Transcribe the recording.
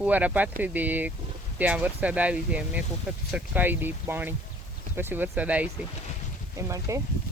ફુવારા પાથરી દઈએ ત્યાં વરસાદ આવી જાય એમ એક વખત છટકાવી દઈએ પાણી, પછી વરસાદ આવી છે એ માટે.